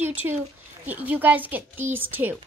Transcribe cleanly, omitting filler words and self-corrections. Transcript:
You guys get these two.